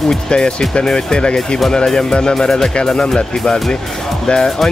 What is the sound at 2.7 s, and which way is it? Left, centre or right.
Speech, left.